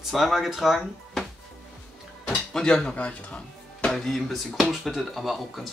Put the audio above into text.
Zweimal getragen. Und die habe ich noch gar nicht getragen, weil die ein bisschen komisch fittet, aber auch ganz